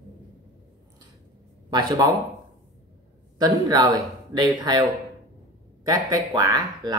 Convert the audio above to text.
Bài số 4. Tính rồi đi theo các kết quả là.